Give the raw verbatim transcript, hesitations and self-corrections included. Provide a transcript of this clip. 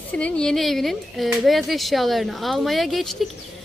Yeni evinin e, beyaz eşyalarını almaya geçtik.